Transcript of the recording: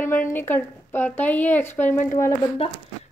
नहीं कर पाता ये एक्सपेरिमेंट वाला बंदा।